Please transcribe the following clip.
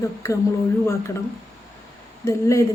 ഇതൊക്കെ നമ്മൾ ഒഴിവാക്കണം. ഇതെല്ലാം.